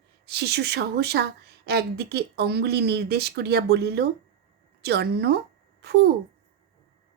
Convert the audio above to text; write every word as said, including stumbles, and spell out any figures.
শিশু সহসা একদিকে অঙ্গুলি নির্দেশ করিয়া বলিল, চন্ন ফু।